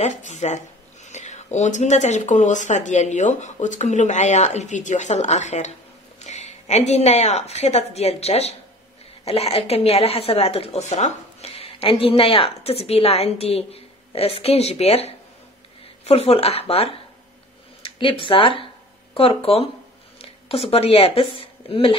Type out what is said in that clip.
بزاف. ونتمنى تعجبكم الوصفة ديال اليوم وتكملوا معايا الفيديو حتى الأخير. عندي هنايا فخيضات ديال الدجاج على الكمية على حسب عدد الأسرة. عندي هنايا تتبيله، عندي سكينجبير، فلفل أحمر، الابزار، كركم، قزبر يابس، ملح.